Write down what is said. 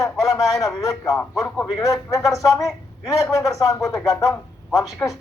వాళ్ళ నాయన వివేక్, కొడుకు వివేక్ వెంకటస్వామి, వివేక్ వెంకటస్వామి పోతే గడ్డం వంశీకృష్ణ.